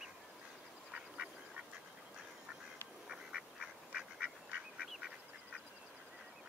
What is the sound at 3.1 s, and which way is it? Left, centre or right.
Duck, centre.